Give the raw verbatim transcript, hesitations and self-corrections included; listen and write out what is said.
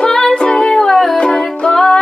Once we were like